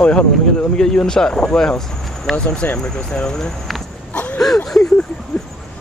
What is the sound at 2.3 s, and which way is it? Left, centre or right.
Speech, centre.